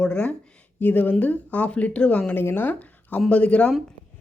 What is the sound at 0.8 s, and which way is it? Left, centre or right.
Speech, left.